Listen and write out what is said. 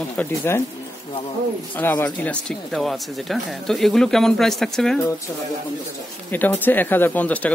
চমৎকার ডিজাইন, আর আবার ইলাস্টিক দেওয়া আছে যেটা। হ্যাঁ, তো এগুলো কেমন প্রাইস থাকছে ভাইয়া? এটা হচ্ছে 1050 টাকা।